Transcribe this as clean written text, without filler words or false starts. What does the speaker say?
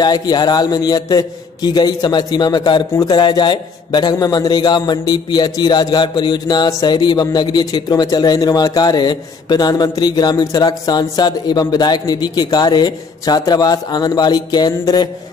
कि हर हाल में नियत की गई समय सीमा में कार्य पूर्ण कराया जाए। बैठक में मनरेगा, मंडी, पीएचई, राजघाट परियोजना, शहरी एवं नगरीय क्षेत्रों में चल रहे निर्माण कार्य, प्रधानमंत्री ग्रामीण सड़क, सांसद एवं विधायक निधि के कार्य, छात्रावास, आंगनबाड़ी केंद्र,